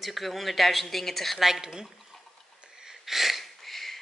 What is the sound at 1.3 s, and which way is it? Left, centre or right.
Speech, centre.